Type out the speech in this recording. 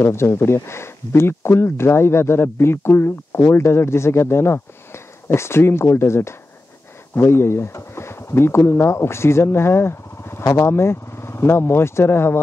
बर्फ जमी पड़ी है, बिल्कुल ड्राई वेदर है, बिल्कुल कोल्ड डेजर्ट जिसे कहते हैं ना, extreme cold desert, वही है ये। बिल्कुल ना ऑक्सीजन है हवा में, ना मॉइस्चर है हवा।